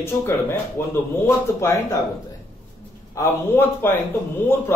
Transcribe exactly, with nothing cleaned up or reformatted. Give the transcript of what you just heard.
ಹೆಚ್ಚು ಕಡಿಮೆ ಒಂದು ಮೂವತ್ತು ಪಾಯಿಂಟ್ ಆಗುತ್ತೆ. ಆ ಮೂವತ್ತು ಪಾಯಿಂಟ್ ಮೂರು.